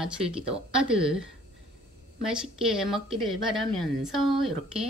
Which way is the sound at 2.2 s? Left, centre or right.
Centre.